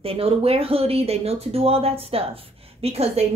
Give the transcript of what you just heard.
They know to wear a hoodie. They know to do all that stuff because they